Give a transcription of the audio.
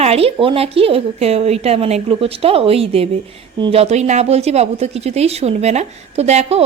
ও নাকি ওকে ওইটা মানে গ্লুকোজটা ওই দেবে। যতই না বলছি বাবু তো কিছুতেই শুনবে না। তো দেখো।